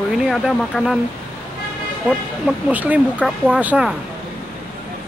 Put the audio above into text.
Ini ada makanan buat Muslim buka puasa.